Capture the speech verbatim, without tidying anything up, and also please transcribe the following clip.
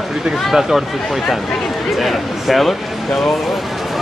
Who do you think is the best artist of twenty ten? Taylor. Taylor? Taylor all the way.